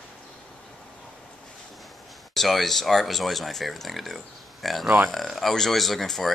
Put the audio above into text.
Art was always my favorite thing to do, and Right. I was always looking for